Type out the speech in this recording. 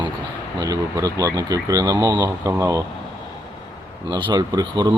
Ми любі передплатники україномовного каналу. На жаль, прихворнув.